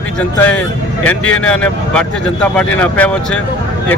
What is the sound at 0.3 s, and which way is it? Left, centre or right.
Speech, centre.